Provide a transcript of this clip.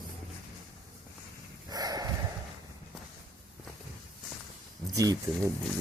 Діти, ну.